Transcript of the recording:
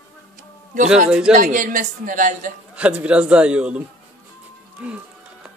Biraz Yok artık, bir daha heyecanlı. gelmezsin herhalde. Hadi biraz daha iyi oğlum.